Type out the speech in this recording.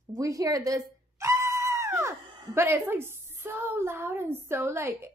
We hear this, "Ah!" But it's like so loud and so like.